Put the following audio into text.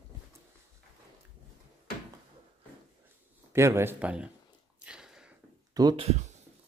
Первая спальня. Тут